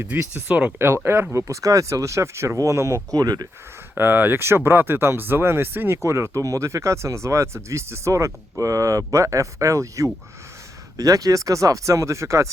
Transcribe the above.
240 LR випускається лише в червоному кольорі. Якщо брати там зелений, синій кольор, то модифікація називається 240 BFLU. Як я і сказав, ця модифікація.